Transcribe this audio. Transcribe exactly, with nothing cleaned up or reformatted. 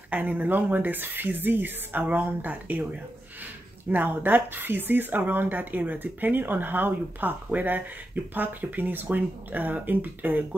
And in the long run, there's feces around that area. Now, that feces around that area, depending on how you pack, whether you pack your penis going uh, in uh,